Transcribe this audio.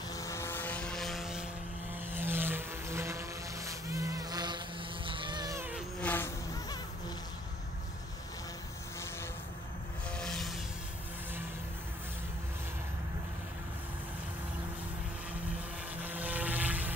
(no speech)